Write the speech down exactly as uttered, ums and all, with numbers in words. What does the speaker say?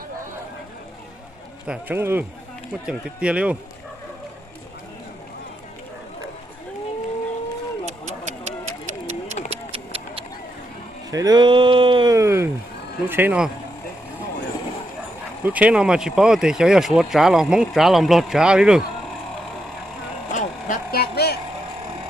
แต่จังừ mất chẳng tiếc tiền liêu. Chế luôn lúc chế nó lúc chế nó mà chỉ bảo để cho要说炸了，蒙炸了，不炸đi rồi. Đặt chặt đấy.